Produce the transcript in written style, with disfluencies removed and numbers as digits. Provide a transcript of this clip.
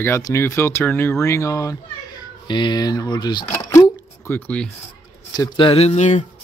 I got the new filter, new ring on, and we'll just quickly tip that in there.